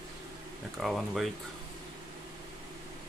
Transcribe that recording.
Як Alan Wake.